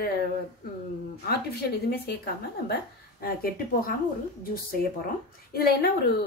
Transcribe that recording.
Artificial எதுவுமே சேர்க்காம நம்ம கெட்டு போகாமல் ஒரு ஜூஸ் செய்ய போகிறோம். இதில் என்ன ஒரு